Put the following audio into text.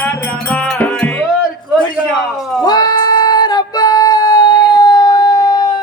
ఓ రబ్బా!